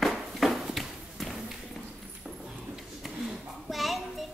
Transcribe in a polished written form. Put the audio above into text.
When did